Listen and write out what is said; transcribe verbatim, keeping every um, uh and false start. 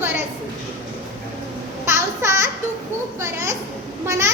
बरस, पावसा तू खूप बरस, मनात.